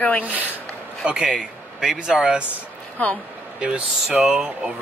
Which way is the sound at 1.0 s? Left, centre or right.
Centre.